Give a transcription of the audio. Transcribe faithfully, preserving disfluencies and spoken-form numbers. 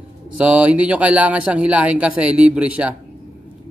So, hindi nyo kailangan siyang hilahin kasi libre siya.